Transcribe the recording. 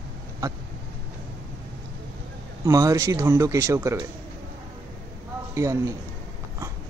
महर्षी धोंडो केशव कर्वे यांनी.